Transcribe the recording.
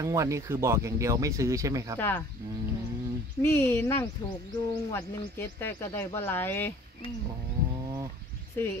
งวดนี้คือบอกอย่างเดียวไม่ซื้อใช่ไหมครับ จ้า อืม มีนั่งถูกอยู่งวด17แต่ก็ได้บ่หลาย อ๋อ ซื้อ